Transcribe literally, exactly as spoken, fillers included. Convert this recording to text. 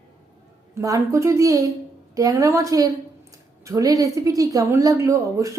মানকচু দিয়ে ট্যাংরা মাছের ঝোলের রেসিপিটি কেমন লাগলো অবশ্যই।